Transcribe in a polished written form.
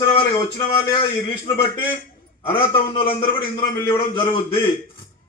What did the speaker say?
వచ్చిన వాళ్ళే ఈ లిస్టును బట్టి అర్హత ఉన్న వాళ్ళందరూ కూడా ఇందిరమ్మ ఇల్లు ఇవ్వడం జరుగుద్ది.